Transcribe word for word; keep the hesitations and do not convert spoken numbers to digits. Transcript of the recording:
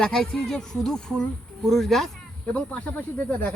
দেখাইছি যে শুধু ফুল পুরুষ গাছ এবং পাশাপাশি যেটা দেখা।